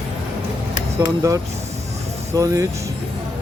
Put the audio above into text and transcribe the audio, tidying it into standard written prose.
Son 4, son 3.